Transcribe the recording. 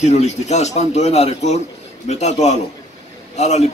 Κυριολεκτικά σπάνε το ένα ρεκόρ μετά το άλλο. Άρα.